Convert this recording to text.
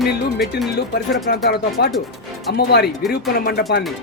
నీళ్లు, మెట్టినిల్లు పరిసర ప్రాంతాలతో పాటు అమ్మవారి విరూపణ మండపాన్ని.